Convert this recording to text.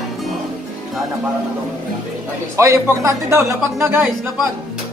Sana para matulog. Oy, importante daw, lapag na guys, lapag.